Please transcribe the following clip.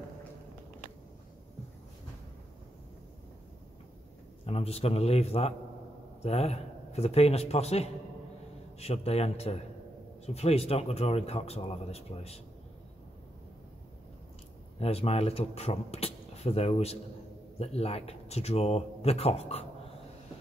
And I'm just going to leave that there for the penis posse, should they enter. So please don't go drawing cocks all over this place. There's my little prompt for those that like to draw the cock.